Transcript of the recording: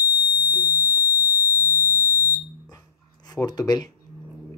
Fourth bell.